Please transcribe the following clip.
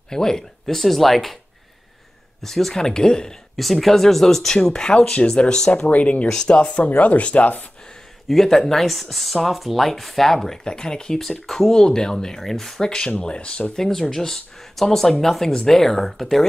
Hey, wait, this is like, this feels kind of good. You see, because there's those two pouches that are separating your stuff from your other stuff, you get that nice, soft, light fabric that kind of keeps it cool down there and frictionless. So things are just, it's almost like nothing's there, but there